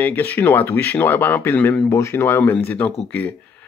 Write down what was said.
Gen chinwa tou wi, chinwa yo pa anpil menm, bon chinwa yo menm se tankou ke.